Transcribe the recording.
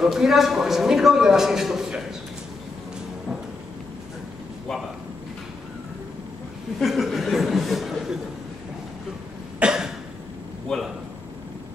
Lo quieras, coges el micro y le das instrucciones. Guapa. Vuela.